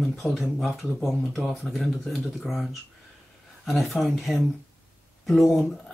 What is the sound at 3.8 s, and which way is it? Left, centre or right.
Speech, centre.